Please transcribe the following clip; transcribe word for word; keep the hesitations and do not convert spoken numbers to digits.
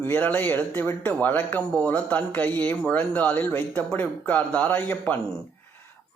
விரலை எடுத்துவிட்டு வழக்கம் போல தன் கையை முழங்காலில் வைத்தபடி உட்கார்ந்தார் ஐயப்பன்.